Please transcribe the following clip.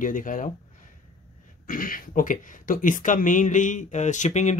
दिखा रहा हूँ। ओके, तो इसका मेनली शिपिंग।